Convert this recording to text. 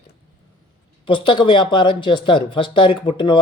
పుస్తక వ్యాపారం చేస్తారు ఫస్ట్ తారీఖు పుట్టిన.